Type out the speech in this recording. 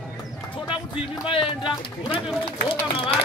Toda kuti imi maenda murambe muchidzoka mavari.